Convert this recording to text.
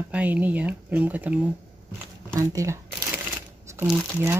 Apa ini ya, belum ketemu, nantilah. Kemudian.